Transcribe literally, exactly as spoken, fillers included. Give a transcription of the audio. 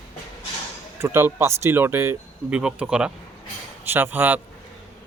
Total পাঁচটি লটে বিভক্ত করা। সাফাত।